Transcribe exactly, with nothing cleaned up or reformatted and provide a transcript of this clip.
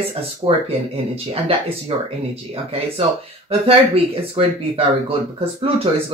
A Scorpion energy, and that is your energy, okay? So the third week is going to be very good because Pluto is